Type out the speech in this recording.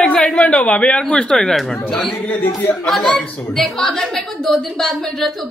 Excitement हो भाभी यार, कुछ तो एक्साइटमेंट हो। जानने के लिए देखिए अगला एपिसोड। देखो अगर मेरे को 2 दिन बाद मिल रहा तो।